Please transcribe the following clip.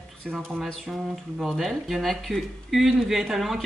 Toutes ces informations, tout le bordel. Il y en a que une véritablement qui